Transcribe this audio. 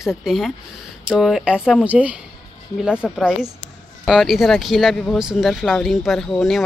सकते हैं। तो ऐसा मुझे मिला सरप्राइज़। और इधर अखीला भी बहुत सुंदर फ्लावरिंग पर होने।